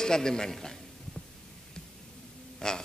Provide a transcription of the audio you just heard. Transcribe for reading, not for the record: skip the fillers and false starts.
Of the mankind.